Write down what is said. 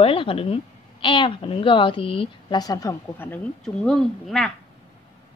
Là phản ứng E và phản ứng G thì là sản phẩm của phản ứng trùng ngưng, đúng nào?